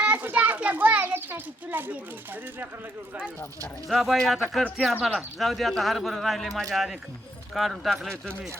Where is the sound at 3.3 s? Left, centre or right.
Left.